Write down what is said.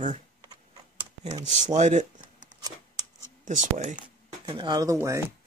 And slide it this way and out of the way.